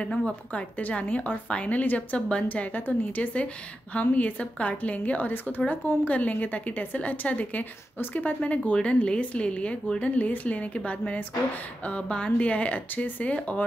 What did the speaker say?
ना वो आपको काटते जानी है। और फाइनली जब सब बन जाएगा तो नीचे से हम ये सब काट लेंगे और इसको थोड़ा कोम कर लेंगे ताकि टेसल अच्छा दिखे। उसके बाद मैंने गोल्डन लेस ले लिया है। गोल्डन लेस लेने के बाद मैंने इसको बांध दिया है अच्छे से। और